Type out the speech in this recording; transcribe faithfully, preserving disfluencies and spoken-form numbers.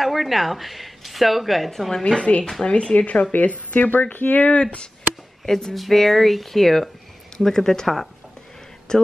That word now. So good. So let me see. Let me see your trophy. It's super cute. It's very cute. Look at the top.